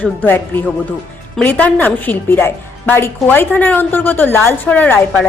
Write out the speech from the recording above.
এক গৃহবধূ। মৃতার নাম শিল্পী রায়, বাড়ি খোয়াই থানার অন্তর্গত লালছড়া রায়পাড়া।